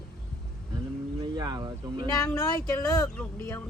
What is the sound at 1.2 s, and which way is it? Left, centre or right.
Speech, centre.